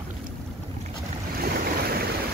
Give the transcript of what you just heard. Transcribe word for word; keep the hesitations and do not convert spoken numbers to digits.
(no speech)